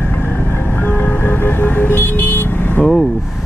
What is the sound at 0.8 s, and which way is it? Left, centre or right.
Vehicle, left.